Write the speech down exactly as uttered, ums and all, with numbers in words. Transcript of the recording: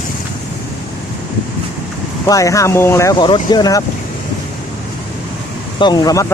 ใกล้ห้าโมงแล้วก็รถเยอะนะครับ ต้องระมัด